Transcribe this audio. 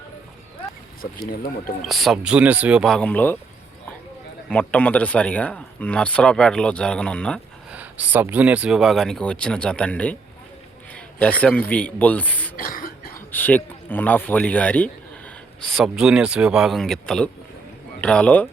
Sub జూనియర్లో మొట్టమొదటి. Sub juniors విభాగంలో మొట్టమొదటిసారిగా నర్సరావుపేటలో జరగనున్న సబ్ జూనియర్స్ విభాగానికి వచ్చిన జత అండి ఎస్ఎంవి బుల్స్ షేక్ మునాఫ్ వలి గారి సబ్ జూనియర్స్ విభాగం గిత్తలు డ్రాలో.